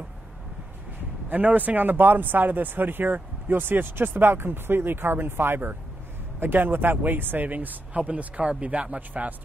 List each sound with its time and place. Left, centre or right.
1.3 s speech: right